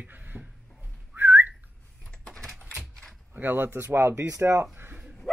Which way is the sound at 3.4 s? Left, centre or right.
Right.